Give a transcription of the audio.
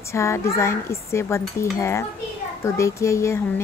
अच्छा डिज़ाइन इससे बनती है। तो देखिए ये हमने।